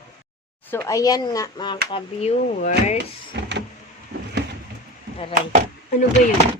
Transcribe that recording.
So, ayan nga mga ka-viewers. Aray. Ano ba yun?